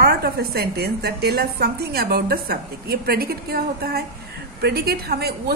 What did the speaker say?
Part of a sentence that tell us something about the subject. ये predicate क्या होता है? प्रेडिकेट हमें वो